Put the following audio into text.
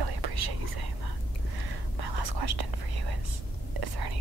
Really appreciate you saying that. My last question for you is, is there any